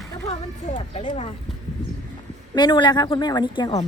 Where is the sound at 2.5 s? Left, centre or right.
Centre.